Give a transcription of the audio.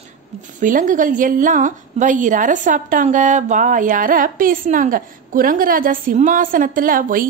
விலங்குகள் எல்லாம் வயிறார சாப்பிட்டாங்க, வாயார பேசினாங்க. குரங்குராஜா சிம்மாசனத்துல.